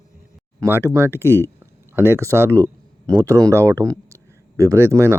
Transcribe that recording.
మాటి మాటికి అనేకసార్లు మూత్రం రావటం, విపరీతమైన.